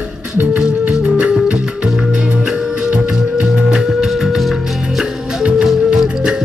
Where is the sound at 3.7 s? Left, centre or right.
Centre.